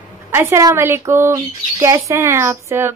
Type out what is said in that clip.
अस्सलाम वालेकुम, कैसे हैं आप सब?